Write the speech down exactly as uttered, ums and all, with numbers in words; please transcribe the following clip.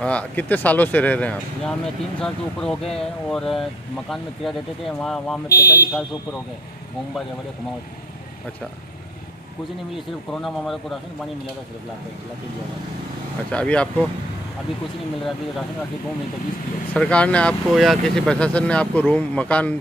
हाँ, कितने सालों से रह रहे हैं आप? यहाँ में तीन साल से ऊपर हो गए हैं और मकान में किराया देते थे, वहाँ वहाँ में पैंतालीस साल से ऊपर हो गए। गोम्बा रेवड़िया कुमावत। अच्छा, कुछ नहीं मिली, सिर्फ कोरोना में हमारे को राशन पानी मिला था, सिर्फ ला के ला के दिया था। अच्छा, अभी आपको? अभी कुछ नहीं मिल रहा, अभी राशन का सिर्फ वो मिलता बीस किलो। सरकार ने आपको या किसी प्रशासन ने आपको रूम मकान?